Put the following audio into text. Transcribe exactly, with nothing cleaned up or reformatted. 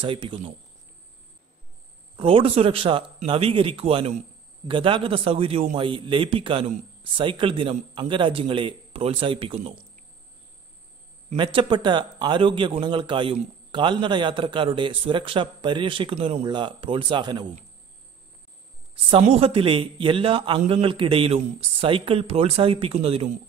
പ്രോത്സാഹിപ്പിക്കുന്നു. റോഡ് സുരക്ഷ നവീകരിക്കുവാനും ഗതാഗത സൗകര്യവുമായി ലയിപ്പിക്കാനും സൈക്കിൾ ദിനം അംഗരാജ്യങ്ങളെ പ്രോത്സാഹിപ്പിക്കുന്നു. മെച്ചപ്പെട്ട ആരോഗ്യ ഗുണങ്ങൾക്കായും കാൽനട യാത്രക്കാരുടെ സുരക്ഷ പരിരക്ഷിക്കുന്നതിനുമുള്ള പ്രോത്സാഹനവും. സമൂഹത്തിലെ എല്ലാ അംഗങ്ങൾക്കിടയിലും സൈക്കിൾ പ്രോത്സാഹിപ്പിക്കുന്നതിനും.